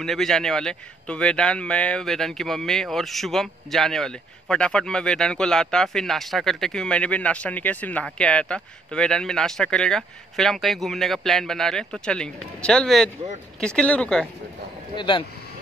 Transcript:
घूमने भी जाने वाले। तो वेदांत, मैं, वेदांत की मम्मी और शुभम जाने वाले। फटाफट मैं वेदांत को लाता, फिर नाश्ता करते, क्योंकि मैंने भी नाश्ता नहीं किया, सिर्फ नहा के आया था। तो वेदांत भी नाश्ता करेगा, फिर हम कहीं घूमने का प्लान बना रहे हैं, तो चलेंगे। चल वेद, किसके लिए रुका है वेदांत?